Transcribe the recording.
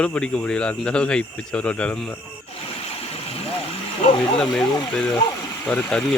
பிடிக்க முடியல, அந்த அளவுக்கு ஆகிப்போச்சு அவரோட நிலமை. இல்லை மிகவும் பெரிய வர தண்ணி.